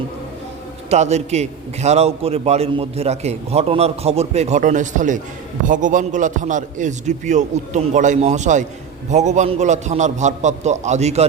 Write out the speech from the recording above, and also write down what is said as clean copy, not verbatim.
তাদেরকে ঘেরাও করে বাড়ির মধ্যে রাখে। ঘটনার খবর পেয়ে ঘটনাস্থলে ভগবানগোলা থানার এসডিপিও উত্তম গড়াই মহাশয়, ভগবানগোলা থানার ভারপ্রাপ্ত আধিকারিক।